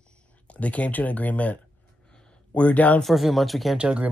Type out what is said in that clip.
They came to an agreement. We were down for a few months. We came to an agreement.